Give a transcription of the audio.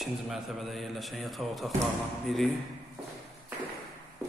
İkinci mərtəbədə yerləşən yataq otaqlarından biri.